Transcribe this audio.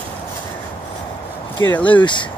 Get it loose.